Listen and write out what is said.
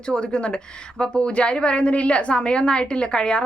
ചോദിക്കുന്നുണ്ട്. അപ്പൊ പൂജാരി പറയുന്നുണ്ട്, ഇല്ല സമയമൊന്നും ആയിട്ടില്ല, കഴിയാറാ.